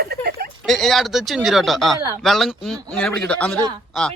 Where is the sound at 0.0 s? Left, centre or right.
Right.